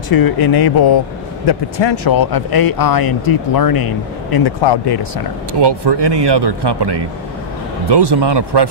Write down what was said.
To enable the potential of AI and deep learning in the cloud data center? Well, for any other company, those amount of